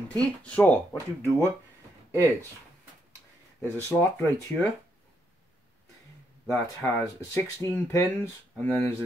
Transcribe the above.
So what you do is, there's a slot right here that has 16 pins, and then there's a